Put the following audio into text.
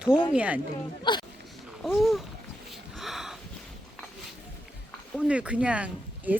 도움이 안 됩니다. 오늘 그냥.